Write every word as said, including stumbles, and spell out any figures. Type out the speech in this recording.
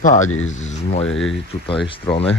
Fali z mojej tutaj strony.